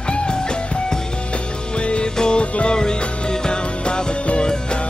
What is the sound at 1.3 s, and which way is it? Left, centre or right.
Music, left.